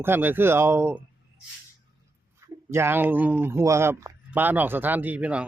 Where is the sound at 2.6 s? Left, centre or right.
Centre.